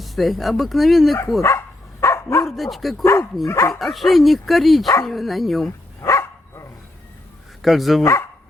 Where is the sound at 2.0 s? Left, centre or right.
Left.